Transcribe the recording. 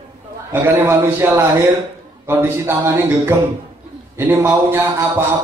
Makanya manusia lahir kondisi tangannya gegem. Ini maunya apa-apa.